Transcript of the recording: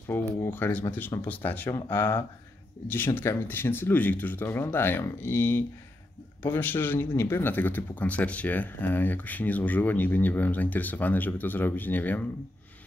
Charyzmatyczną postacią, a dziesiątkami tysięcy ludzi, którzy to oglądają. I powiem szczerze, że nigdy nie byłem na tego typu koncercie. Jakoś się nie złożyło, nigdy nie byłem zainteresowany, żeby to zrobić, nie wiem.